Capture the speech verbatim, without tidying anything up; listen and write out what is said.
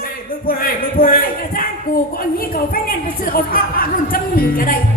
มึงผู้ให้มึงผู้ให้ กระจ้างกูกูเอางี้เขาไปแน่นไปซื้อเอาอ้อรุ่นจำหนีก็ได้